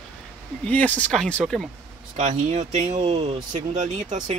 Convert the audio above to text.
E esses carrinhos seu aqui, irmão? Os carrinhos eu tenho segunda linha, tá saindo.